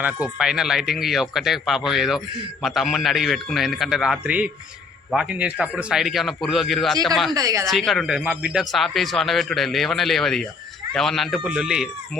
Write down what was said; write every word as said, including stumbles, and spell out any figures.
మనకు పైన లైటింగ్ ఇది ఒక్కటే పాపం ఏదో మా తమ్ముడిని అడిగి పెట్టుకున్నాం. ఎందుకంటే రాత్రి వాకింగ్ చేసేటప్పుడు సైడ్కి ఏమన్నా పురుగు గిరుగు అత్తమ్మ ఉంటది కదా. చీకటి ఉంటుంది. మా బిడ్డకు సాపేసి వండబెట్టుడే, లేవనే లేవది ఇక. ఏమన్నా అంటే లొల్లి.